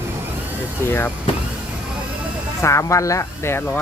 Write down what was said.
FC ครับ3 วันแล้วแดดร้อน